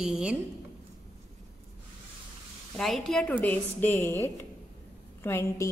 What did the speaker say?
Write here today's date, 20.